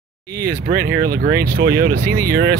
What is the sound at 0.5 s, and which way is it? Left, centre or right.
Speech, right.